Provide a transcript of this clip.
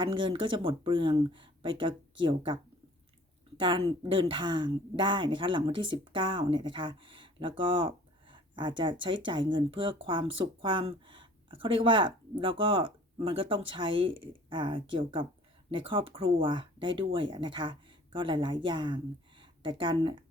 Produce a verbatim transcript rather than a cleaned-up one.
การเงินก็จะหมดเปลืองไปกับเกี่ยวกับ การเดินทางได้นะคะหลังวันที่ สิบเก้าเนี่ยนะคะแล้วก็ อาจจะใช้จ่ายเงินเพื่อความสุขความ เขาเรียกว่าเราก็มันก็ต้องใช้ เกี่ยวกับในครอบครัวได้ด้วยนะคะก็หลายๆอย่าง แต่การ